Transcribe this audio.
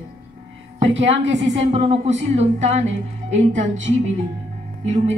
Perché anche se sembrano così lontane e intangibili, illuminano.